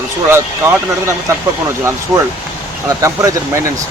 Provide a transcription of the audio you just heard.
சூழல் காட்டன் எடுத்து நம்ம தட்பவெப்பம்னு வச்சுக்கலாம். அந்த சூழல், அந்த டெம்பரேச்சர் மெயின்டெனன்ஸ்.